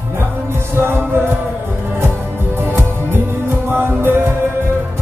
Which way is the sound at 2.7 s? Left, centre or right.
Right.